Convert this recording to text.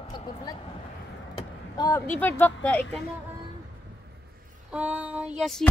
Pag-vlog. Di Bird Bakda, ika na, ya si.